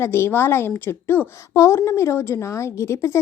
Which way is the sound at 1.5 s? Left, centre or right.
Left.